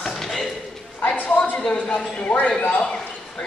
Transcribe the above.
I told you there was nothing to worry about.